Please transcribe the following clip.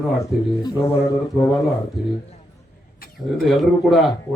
ಆಡ್ತೀವಿ, ಥ್ರೋಬಾಲ್ ಆಡಿದ್ರೆ ಥ್ರೋಬಾಲು ಆಡ್ತೀವಿ. ಅದರಿಂದ ಎಲ್ರಿಗೂ ಕೂಡ.